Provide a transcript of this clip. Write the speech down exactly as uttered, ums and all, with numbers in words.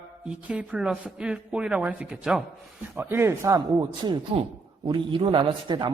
이 케이 플러스 일 꼴이라고 할 수 있겠죠. 어, 일, 삼, 오, 칠, 구. 우리 이로 나눴을 때 남.